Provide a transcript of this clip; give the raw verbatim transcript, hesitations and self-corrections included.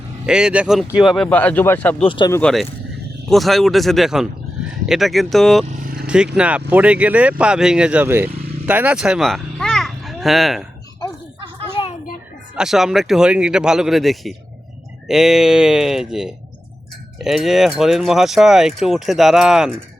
এই দেখুন কিভাবে জুবাই সাহেব দুষ্টামি করে, কোথায় উঠেছে দেখুন। এটা কিন্তু ঠিক না, পড়ে গেলে পা ভেঙে যাবে, তাই না ছাইমা? হ্যাঁ। আসো আমরা একটু হরিণটা ভালো করে দেখি। এই যে এই যে হরিণ মহাশয়, একটু উঠে দাঁড়ান।